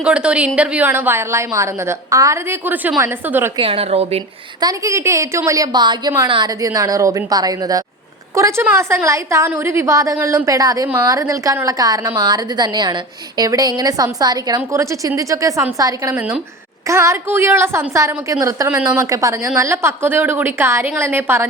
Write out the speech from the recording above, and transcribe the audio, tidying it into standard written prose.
കൊടുത്ത ഒരു ഇന്റർവ്യൂ ആണ് വൈറലായി മാറുന്നത്. ആരതിയെക്കുറിച്ച് മനസ്സ് തുറക്കുകയാണ് റോബിൻ. തനിക്ക് കിട്ടിയ ഏറ്റവും വലിയ ഭാഗ്യമാണ് ആരതി എന്നാണ് റോബിൻ പറയുന്നത്. കുറച്ചു മാസങ്ങളായി താൻ ഒരു വിവാദങ്ങളിലും പെടാതെ മാറി നിൽക്കാനുള്ള കാരണം ആരതി തന്നെയാണ്. എവിടെ എങ്ങനെ സംസാരിക്കണം, കുറച്ച് ചിന്തിച്ചൊക്കെ സംസാരിക്കണമെന്നും കാർക്കൂകിയുള്ള സംസാരമൊക്കെ നിർത്തണമെന്നുമൊക്കെ പറഞ്ഞ് നല്ല പക്വതയോടുകൂടി കാര്യങ്ങൾ എന്നെ പറഞ്ഞു.